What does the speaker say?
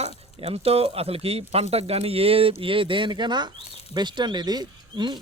ఎంతో అసలుకి పంటకు కానీ ఏ దేనికైనా బెస్ట్ అండి ఇది.